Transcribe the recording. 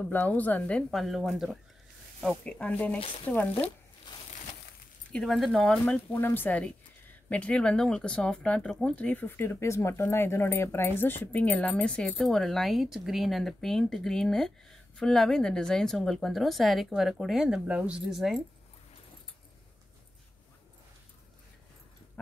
Blouse and then பல்லு வந்துடும். Okay, and then next வந்து இது வந்து normal Poonam saree. Material வந்து உங்களுக்கு சாஃப்டாக இருக்கும். 350 ருபீஸ் மட்டும்தான் இதனுடைய ப்ரைஸு. ஷிப்பிங் எல்லாமே சேர்த்து ஒரு லைட் க்ரீன், அந்த பெயிண்ட் க்ரீனு ஃபுல்லாகவே இந்த டிசைன்ஸ் உங்களுக்கு வந்துடும். சாரீக்கு வரக்கூடிய இந்த ப்ளவுஸ் டிசைன்.